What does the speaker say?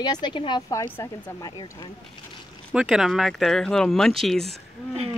I guess they can have 5 seconds of my airtime. Look at them back there, little munchies.